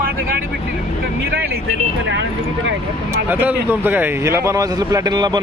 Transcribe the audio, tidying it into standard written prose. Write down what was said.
माझं गाडी भेटली ना, मी राहिले इथे लोकल आळंदीमध्ये राहिले, पण माझं आता तुमचं काय, हिला बनवायचं असलं प्लॅटिनाला.